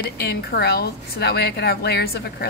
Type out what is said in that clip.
In Corelle, so that way I could have layers of acrylic.